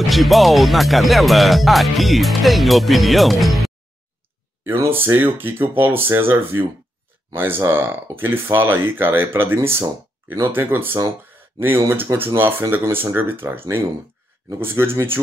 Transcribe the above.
Futebol na Canela, aqui tem opinião. Eu não sei o que o Paulo César viu, mas o que ele fala aí, cara, é para demissão. Ele não tem condição nenhuma de continuar à frente da comissão de arbitragem, nenhuma. Ele não conseguiu admitir.